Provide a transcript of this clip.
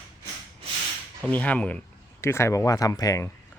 ก็มี50,000ที่ใครบอกว่าทำแพง